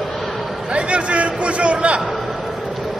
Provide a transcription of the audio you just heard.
Та йди вже хэрэггүй шүү, урнаа.